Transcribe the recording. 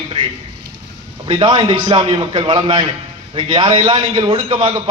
என்று. அப்படிதான் இந்த இஸ்லாமிய மக்கள் வளர்ந்தாங்க. இதுக்கு யாரையெல்லாம் நீங்கள் ஒழுக்கமாக